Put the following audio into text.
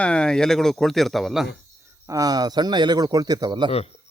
ಎಲೆಗಳು ಕೊಳ್ತಿರ್ತಾವಲ್ಲ, ಸಣ್ಣ ಎಲೆಗಳು ಕೊಳ್ತಿರ್ತಾವಲ್ಲ.